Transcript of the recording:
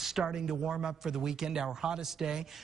Starting to warm up for the weekend. Our hottest day.